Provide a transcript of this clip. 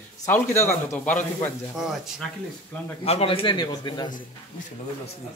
চাউল কিতা জানো তো, ভারতী পাঞ্জা। ও আচ্ছা। আর বানাইছিলেন নি একদিন না?